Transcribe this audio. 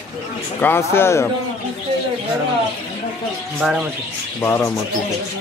कहाँ से आए आप? बारामती। बारामती से।